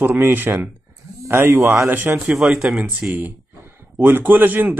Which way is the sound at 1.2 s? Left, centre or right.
Right.